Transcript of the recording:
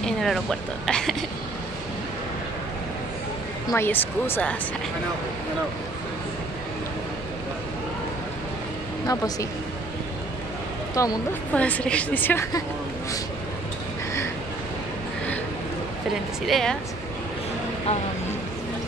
En el aeropuerto. No hay excusas. No, pues sí. Todo el mundo puede hacer ejercicio. Diferentes ideas.